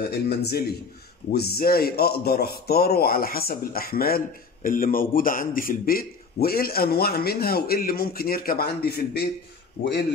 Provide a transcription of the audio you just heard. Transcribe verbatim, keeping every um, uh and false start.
المنزلي، وازاي أقدر اختاره على حسب الأحمال اللي موجودة عندي في البيت، وإيه الأنواع منها، وإيه اللي ممكن يركب عندي في البيت، وإيه اللي.